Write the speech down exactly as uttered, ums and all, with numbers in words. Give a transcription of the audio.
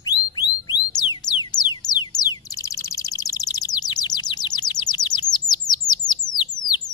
(no speech)